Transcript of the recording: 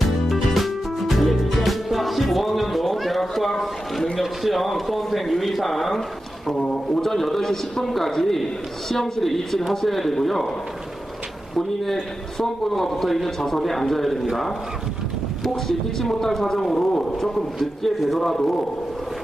예, 2015학년도 대학 수학 능력 시험 수험생 유의사항, 오전 8시 10분까지 시험실에 입실하셔야 되고요. 본인의 수험번호가 붙어있는 좌석에 앉아야 됩니다. 혹시 피치 못할 사정으로 조금 늦게 되더라도